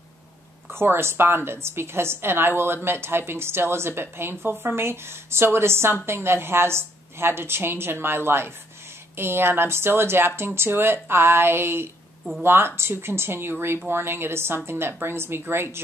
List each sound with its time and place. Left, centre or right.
0.7 s a woman's voice: right